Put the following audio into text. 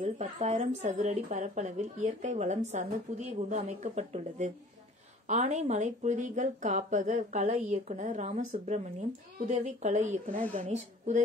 10,000 சதுரடி பரப்பளவில் இயற்கை வளம் சார்ந்த புதிய கூண்டு அமைக்கப்பட்டுள்ளது. ஆனைமலை புலிகள் காப்பக கள இயக்குனர் ராமசுப்பிரமணியம், உதவி கள இயக்குனர் கணேஷ், உதவி.